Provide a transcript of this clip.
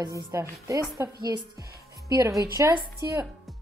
Здесь даже тестов есть. В первой части.